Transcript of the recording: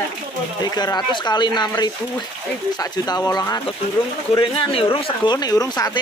300 kali 6.000, 1.800.000, urung gorengan nih, urung segone, urung sate.